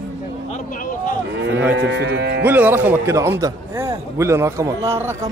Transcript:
في نهاية الفيديو قول لنا رقمك كده عمدة. قول لنا رقمك. والله الرقم.